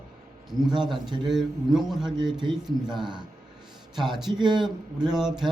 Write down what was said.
봉사단체를 운영을 하게 돼 있습니다. 자, 지금 우리나라